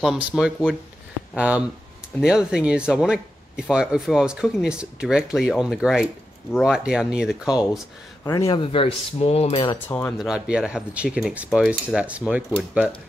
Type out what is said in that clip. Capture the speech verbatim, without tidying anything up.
Plum smokewood. Um, and the other thing is, I want to, if I if I was cooking this directly on the grate right down near the coals, I'd only have a very small amount of time that I'd be able to have the chicken exposed to that smoke wood. But